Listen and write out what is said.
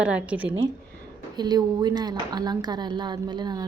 ಹಾಕಿದ್ದೀನಿ. ಇಲ್ಲಿ ಹೂವಿನ ಎಲ್ಲ ಅಲಂಕಾರ ಎಲ್ಲ ಆದಮೇಲೆ ನಾನು.